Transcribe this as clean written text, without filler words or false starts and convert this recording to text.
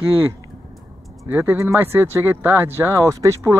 Aqui. Devia ter vindo mais cedo, cheguei tarde já, ó, os peixes pulando.